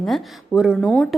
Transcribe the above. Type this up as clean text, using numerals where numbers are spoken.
ஒரு நோட்டு.